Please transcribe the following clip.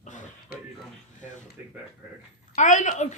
But you don't have a big backpack. I know.